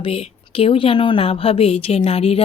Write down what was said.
কেউ যেন না ভাবে যে নারীরা।